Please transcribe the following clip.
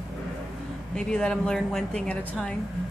Maybe let them learn one thing at a time.